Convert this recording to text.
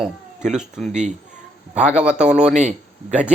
తెలుస్తుంది. భాగవతంలోని.